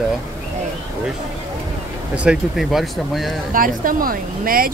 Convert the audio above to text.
Ó. É. Pois. Essa aí tu tem vários tamanhos, é? Vários tamanhos. Médio.